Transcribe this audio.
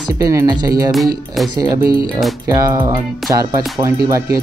Discipline रहना चाहिए। अभी ऐसे अभी क्या 4-5 पॉइंट ही बाकी है।